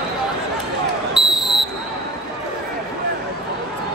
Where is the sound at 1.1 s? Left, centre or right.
Centre.